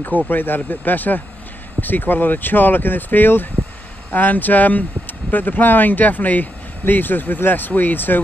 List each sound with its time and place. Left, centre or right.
0.3 s speech: left